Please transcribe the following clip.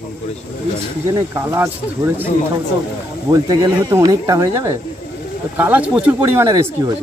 এই সিজনে কালাচ ধরেছি, এটাও তো বলতে গেলে হয়তো অনেকটা হয়ে যাবে। তো কালাচ প্রচুর পরিমাণে রেস্কিউ হয়েছে।